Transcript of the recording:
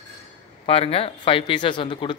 பாருங்கள், 5 பீசஸ் வந்து கொடுத்து.